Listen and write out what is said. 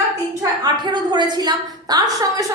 3 6 18 ধরেছিলাম, তার সঙ্গে।